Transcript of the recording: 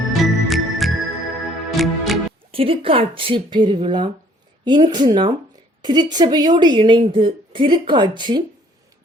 திருக்காட்சி பெருவிழா. இன்று நாம் திருச்சபையோடு இணைந்து திருக்காட்சி.